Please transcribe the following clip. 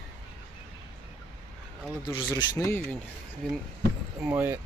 Але дуже зручний він має.